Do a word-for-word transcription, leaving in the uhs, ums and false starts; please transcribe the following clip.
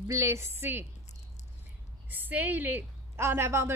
Blessé. C, il est en avant.